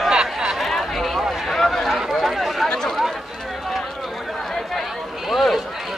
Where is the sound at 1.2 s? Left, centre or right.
Centre.